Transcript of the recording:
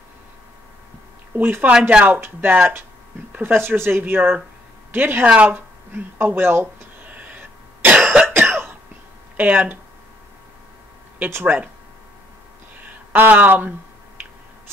We find out that Professor Xavier did have a will, and it's red.